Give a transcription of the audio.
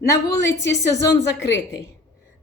На вулиці сезон закритий.